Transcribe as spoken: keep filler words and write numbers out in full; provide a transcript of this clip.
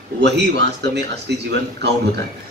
वही वास्तव में असली जीवन काउंट होता है।